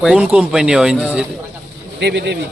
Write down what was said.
কোন কোম্পানি ওএনজিসির? দেবী দেবী।